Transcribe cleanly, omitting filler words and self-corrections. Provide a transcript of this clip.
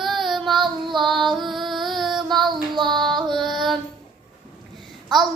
Allah'ım, Allah'ım.